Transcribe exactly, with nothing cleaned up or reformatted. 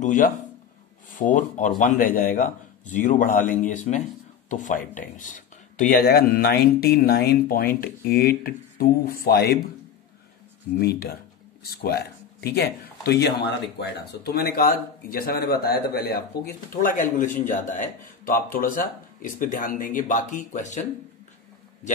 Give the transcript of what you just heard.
To जा four और one रह जाएगा, जीरो बढ़ा लेंगे इसमें तो फाइव टाइम्स, तो ये आ जाएगा ninety nine point eight two five metre square. ठीक है, तो ये हमारा रिक्वायर्ड आंसर। तो मैंने कहा, जैसा मैंने बताया था पहले आपको कि इसमें थोड़ा कैलकुलेशन ज्यादा है, तो आप थोड़ा सा इस पे ध्यान देंगे। बाकी क्वेश्चन।